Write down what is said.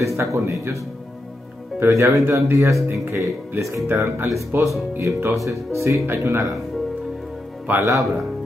Está con ellos. Pero ya vendrán días en que les quitarán al esposo y entonces sí ayunarán. Palabra.